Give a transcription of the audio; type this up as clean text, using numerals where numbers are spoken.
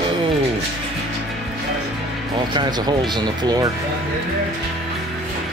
Oh, all kinds of holes in the floor.